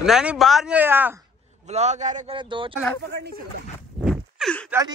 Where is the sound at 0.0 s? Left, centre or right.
Centre.